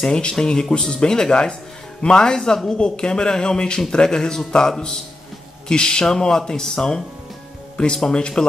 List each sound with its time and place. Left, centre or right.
0.2 s speech: centre